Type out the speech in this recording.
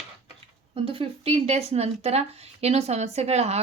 ಒಂದು 15 ಡೇಸ್ ನಂತರ ಏನೋ ಸಮಸ್ಯೆಗಳು.